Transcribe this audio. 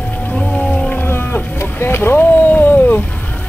Oke, bro.